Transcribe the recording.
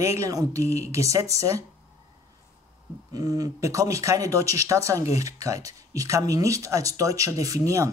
Regeln und die Gesetze bekomme ich keine deutsche Staatsangehörigkeit. Ich kann mich nicht als Deutscher definieren.